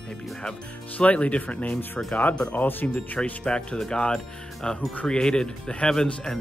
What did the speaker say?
Maybe you have slightly different names for God, but all seem to trace back to the God who created the heavens and